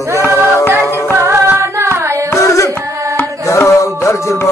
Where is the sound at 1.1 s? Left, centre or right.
Right.